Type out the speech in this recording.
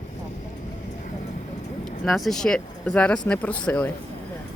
Нас ще зараз не просили.